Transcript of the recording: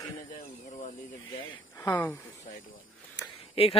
उधर वाली जब जाए। हाँ। उस साइड वाली। एक।